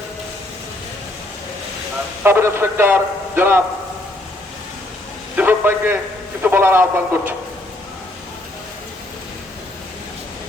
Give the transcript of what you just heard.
Sub inspector জনাব দীপক ভাইকে কিছু বলার আহ্বান করছি।